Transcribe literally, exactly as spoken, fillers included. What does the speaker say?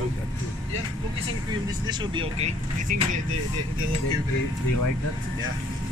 Yeah, cookies and cream. This this will be okay. I think they they they they're okay with it. They, they, they like that? Yeah.